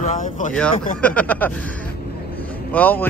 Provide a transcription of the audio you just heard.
Drive. Like, Yep. Well, when